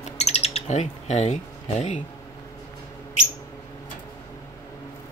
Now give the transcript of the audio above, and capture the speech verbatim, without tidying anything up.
Hey, hey, hey.